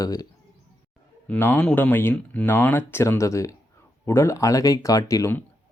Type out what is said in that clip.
நாணுடைமையின் நாணச் சிறந்தது. உடல் அழகைக் காட்டிலும்.